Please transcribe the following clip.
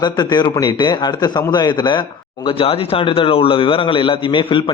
மதத்தை தேர்வு பண்ணிட்டு அடுத்த சமுதாயத்தில் உங்கள் ஜாதி சான்றிதழில் உள்ள விவரங்கள் எல்லாத்தையுமே ஃபில்.